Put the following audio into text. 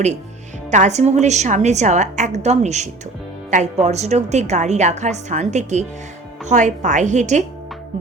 তাজমহলের সামনে যাওয়া একদম নিষিদ্ধ। তাই পর্যটকদের গাড়ি রাখার স্থান থেকে হয় পায়ে হেঁটে।